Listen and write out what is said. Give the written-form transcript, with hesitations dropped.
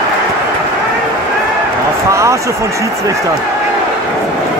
Oh, Verarsche von Schiedsrichter.